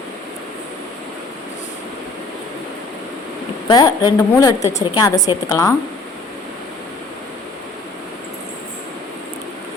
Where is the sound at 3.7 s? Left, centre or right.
Centre.